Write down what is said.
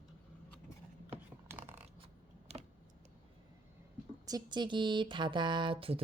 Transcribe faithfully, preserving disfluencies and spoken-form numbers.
찍찍이 다다 두두.